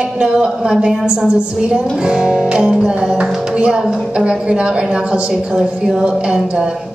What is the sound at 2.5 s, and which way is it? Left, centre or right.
Music, centre.